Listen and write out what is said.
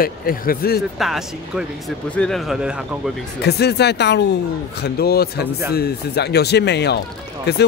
哎，可是是大型贵宾室，不是任何的航空贵宾室。可是，在大陆很多城市是这样，有些没有。可是。